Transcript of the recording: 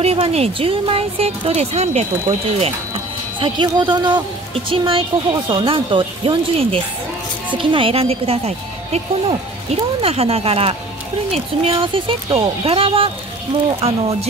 これはね、10枚セットで350円。先ほどの1枚個包装、なんと40円です。好きな選んでください。で、このいろんな花柄、これね、詰め合わせセット、柄はもう自